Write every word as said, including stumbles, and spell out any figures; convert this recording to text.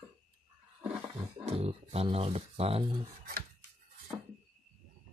Untuk panel depan.